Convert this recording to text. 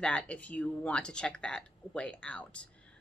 That if you want to check that way out.